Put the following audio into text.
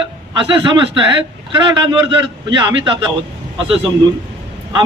असं समजतायत तक्रारांवर जर म्हणजे आम्ही ताकद आहोत असं समजून.